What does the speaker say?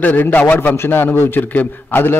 ரெண்டு அவார்டு ஃபங்க்ஷனை அனுபவிச்சிருக்கு. அதுல